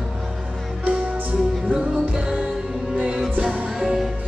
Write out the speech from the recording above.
ที่รู้กันในใจ